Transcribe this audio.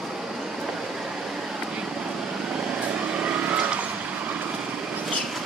(no speech)